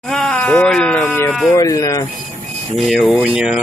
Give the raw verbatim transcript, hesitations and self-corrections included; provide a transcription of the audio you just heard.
Больно мне, больно, не унять.